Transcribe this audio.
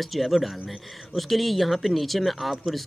जो है वो डालना है। उसके लिए यहाँ पे नीचे मैं आपको।